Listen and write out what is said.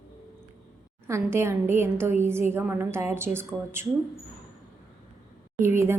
అంతే అండి, ఎంతో ఈజీగా మనం తయారు చేసుకోవచ్చు. ఈ విధంగా.